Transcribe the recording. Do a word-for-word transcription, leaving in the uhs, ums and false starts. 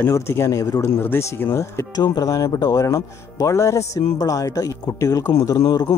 അനുവർത്തിക്കാൻ ഏവരോടും നിർദ്ദേശിക്കുന്നത്. ഏറ്റവും പ്രധാനപ്പെട്ട ഒരെണ്ണം വളരെ സിമ്പിളായിട്ട് കുട്ടികൾക്കും മുതിർന്നവർക്കും.